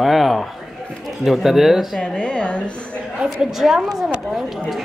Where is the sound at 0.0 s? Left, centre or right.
Centre.